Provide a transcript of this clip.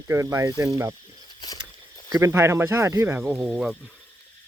เกินไปจนแบบ คือเป็นภัยธรรมชาติที่แบบโอ้โหแบบ